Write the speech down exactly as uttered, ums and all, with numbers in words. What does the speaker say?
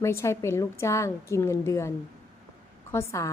ไม่ใช่เป็นลูกจ้างกินเงินเดือน ข้อ